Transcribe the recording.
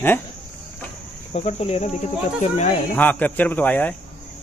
हैं? पकड़ तो लिया ना, देखे तो कैप्चर में आया है ना? हाँ, कैप्चर में तो आया है।